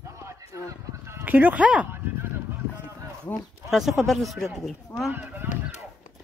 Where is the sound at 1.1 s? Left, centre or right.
Right.